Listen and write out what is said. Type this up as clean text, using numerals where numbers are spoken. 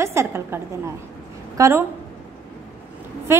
Circle कर देना है। करो। फिर।